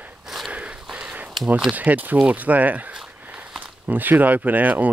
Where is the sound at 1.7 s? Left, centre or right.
Right.